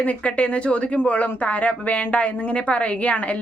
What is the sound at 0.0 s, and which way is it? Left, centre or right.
A woman's voice, left.